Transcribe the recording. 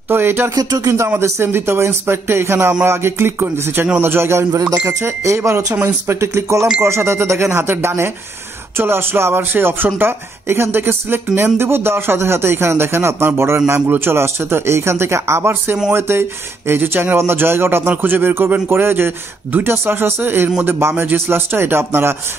তো এটার ক্ষেত্রেও কিন্তু আমাদের সেম দিতে হবে। ইন্সপেক্টে এখানে আমরা আগে ক্লিক করে দিচ্ছি, চ্যাংড়াবান্ধা জয়গাঁও ইনভ্যালিড দেখাচ্ছে। এইবার হচ্ছে আমরা ইন্সপেক্টে ক্লিক করলাম, করার সাথে সাথে দেখেন হাতের ডানে চলে আসলো আবার সেই অপশনটা। এখান থেকে সিলেক্ট নেম দিব, দেওয়ার সাথে সাথে এখানে দেখেন আপনার বর্ডারের নামগুলো চলে আসছে। তো এইখান থেকে আবার সেম ওয়েতে এই যে চ্যাংড়াবান্ধা জয়গাঁওটা আপনারা খুঁজে বের করবেন, করে যে দুইটা স্ল্যাশ আছে এর মধ্যে বামে যে স্ল্যাশটা এটা আপনারা